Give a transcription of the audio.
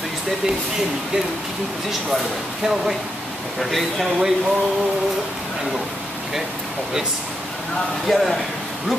So you step in and you get in kicking position right away. You cannot wait. Okay, you cannot wait, oh, and go. Okay? It's, you gotta look.